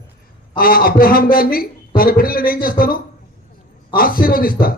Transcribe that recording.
ఆ అబ్రహాం గారిని తన బిడ్డలను ఏం చేస్తాను? ఆశీర్వదిస్తా.